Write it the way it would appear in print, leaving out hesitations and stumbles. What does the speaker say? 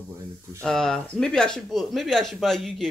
Maybe I should buy Yu-Gi-Oh!